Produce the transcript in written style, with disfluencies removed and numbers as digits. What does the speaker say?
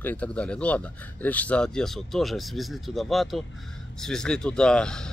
И так далее. Ну ладно, речь за Одессу тоже. Свезли туда вату, свезли туда.